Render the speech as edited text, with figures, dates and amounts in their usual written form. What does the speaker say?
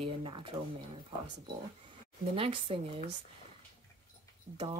And natural manner possible. The next thing is,